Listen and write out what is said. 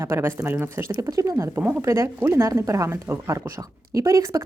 А перевести малюнок все ж таки потрібно, на допомогу прийде кулінарний пергамент в аркушах. І пиріг.